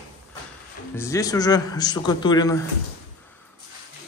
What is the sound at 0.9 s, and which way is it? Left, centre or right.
Speech, centre.